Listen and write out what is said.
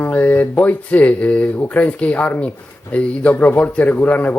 Бойцы украинской армии и добровольцы, регулярные.